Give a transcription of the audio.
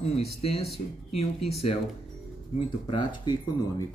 Um stencil e um pincel. Muito prático e econômico.